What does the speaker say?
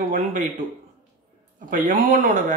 1/2. அப்போ M1ஓட.